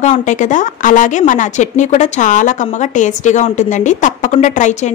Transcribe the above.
ఉంటాయి కదా, అలాగే మన చట్నీ కూడా చాలా కమ్మగా టేస్టీగా ఉంటుందండి. తప్పకుండా ట్రై చేయండి.